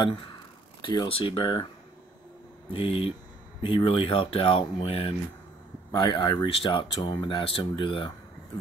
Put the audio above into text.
TLC Bear, he really helped out when I reached out to him and asked him to do the